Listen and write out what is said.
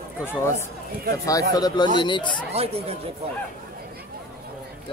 Keine Chance. Der pfeift für der Blondie nichts.